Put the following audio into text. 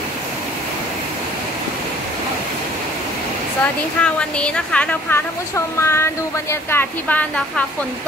สวัสดีค่ะวันนี้นะคะ เราพาท่านผู้ชมมาดูบรรยากาศที่บ้านนะคะฝนต